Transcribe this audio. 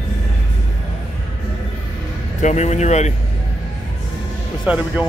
Tell me when you're ready. Which side do we go